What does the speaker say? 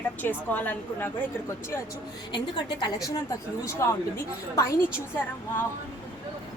చేసుకోవాలనుకున్నా కూడా ఇక్కడికి వచ్చేయచ్చు, ఎందుకంటే కలెక్షన్ అంత హ్యూజ్గా ఉంటుంది. పైన చూసారా? వావ్.